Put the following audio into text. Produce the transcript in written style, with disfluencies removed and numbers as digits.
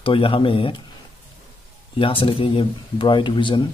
तो यहाँ में यहाँ से लेके ये ब्राइट विजन।